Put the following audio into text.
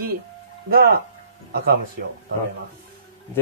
が赤虫を食べます。